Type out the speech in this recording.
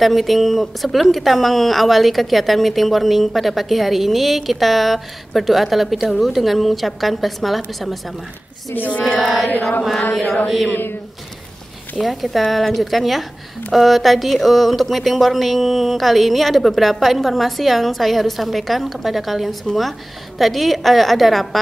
Meeting sebelum kita mengawali kegiatan meeting morning pada pagi hari ini, kita berdoa terlebih dahulu dengan mengucapkan basmalah bersama-sama. Bismillahirrahmanirrahim. Ya, kita lanjutkan ya. Tadi untuk meeting morning kali ini ada beberapa informasi yang saya harus sampaikan kepada kalian semua. Tadi ada rapat.